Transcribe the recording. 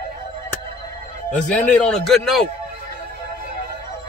Let's end it on a good note.